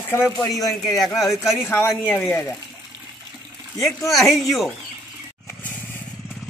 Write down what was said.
ખબર પડી હોય કે હવે કરી ખાવાની આવે યાર. એક તો આવી ગયો.